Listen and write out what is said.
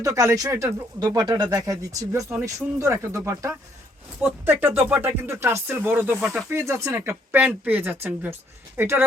তো কালেকশন, এটা দোপাট্টাটা দেখাই দিচ্ছি ভিউয়ার্স, অনেক সুন্দর একটা দোপাট্টা। প্রত্যেকটা দোপাট্টা কিন্তু টার্সেল বড় দোপাট্টা পেয়ে যাচ্ছেন, একটা প্যান্ট পেয়ে যাচ্ছেন ভিউয়ার্স। এটার।